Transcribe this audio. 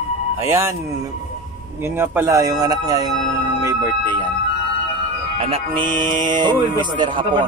Ayan, yun nga pala, yung anak niya, yung may birthday yan. Anak ni Mr. Hapon.